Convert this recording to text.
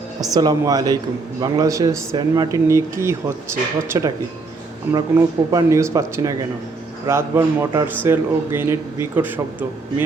আসসালামু আলাইকুম। বাংলাদেশের সেন্ট মার্টিন নিয়ে কী হচ্ছে, হচ্ছেটা কি? আমরা কোনো প্রপার নিউজ পাচ্ছি না কেন? রাতভর মোটর সেল ও গ্রেনেড বিকট শব্দ।